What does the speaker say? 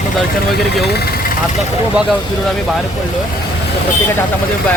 दर्शन वगैरे घेऊन आतला सर्व भाग फिरून आम्ही बाहेर पडलो आहे. तर प्रत्येकाच्या हातामध्ये.